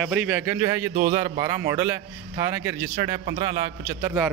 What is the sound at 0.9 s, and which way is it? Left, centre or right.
Speech, right.